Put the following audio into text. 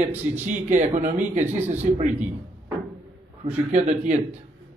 Psiqike, ekonomike, gjithsesi prej tij. Kështu që kjo do të jetë.